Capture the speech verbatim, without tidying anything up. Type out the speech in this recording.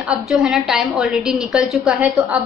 अब जो है ना टाइम ऑलरेडी निकल चुका है, तो अब।